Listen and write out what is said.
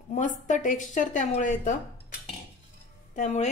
मस्त टेक्स्चर त्यामुळे येतं. त्यामुळे.